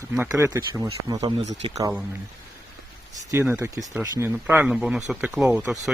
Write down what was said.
Накрити чимось, щоб воно там не затікало мені. Стіни такі страшні. Ну правильно, бо воно все текло, то все.